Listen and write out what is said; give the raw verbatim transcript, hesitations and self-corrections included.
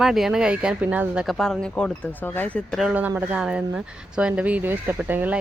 മടിയാണ് കഴിക്കാൻ. പിന്നെ അതൊക്കെ പറഞ്ഞ് കൊടുത്തു. സോ ഗൈസ്, ഇത്രയേ ഉള്ളൂ നമ്മുടെ ചാനലിൽ നിന്ന്. സോ എന്റെ വീഡിയോ ഇഷ്ടപ്പെട്ടെങ്കിൽ.